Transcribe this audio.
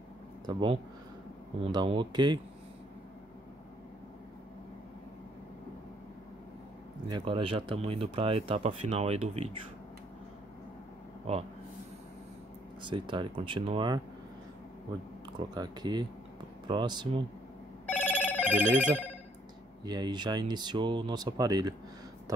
Tá bom? Vamos dar um OK. E agora já estamos indo para a etapa final aí do vídeo. Ó, aceitar e continuar. Vou colocar aqui, próximo. Beleza? E aí já iniciou o nosso aparelho. Tá?